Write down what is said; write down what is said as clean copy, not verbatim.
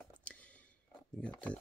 We got the